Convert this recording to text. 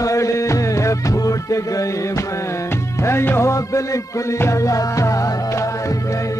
फूट गए मैं यो बिल्कुल अल्लाह।